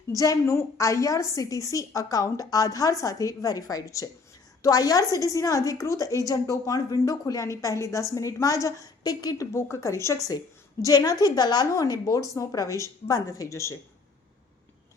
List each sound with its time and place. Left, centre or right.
0.1 s a woman's voice: left
9.5 s a woman's voice: left
10.8 s a woman's voice: left
11.7 s a woman's voice: left